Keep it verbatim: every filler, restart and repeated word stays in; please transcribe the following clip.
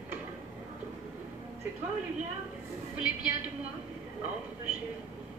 C'est toi, Olivia? Vous voulez bien de moi? Entre, chérie.